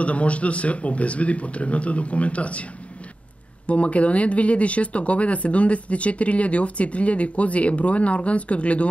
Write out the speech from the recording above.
Да може да се обезбеди потребната документација. Во Македонија 2600 говеда, 74.000 овци и 3000 кози е бројот на органски одгледување.